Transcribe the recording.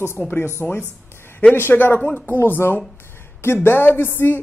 Suas compreensões, eles chegaram à conclusão que deve-se